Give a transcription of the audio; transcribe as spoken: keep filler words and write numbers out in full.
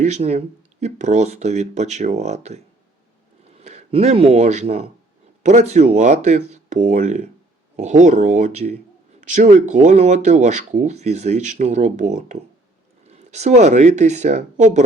Тижнів і просто відпочивати. Не можна працювати в полі, городі чи виконувати важку фізичну роботу, сваритися, ображатися.